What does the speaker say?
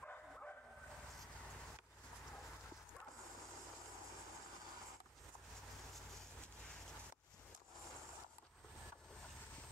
(no speech)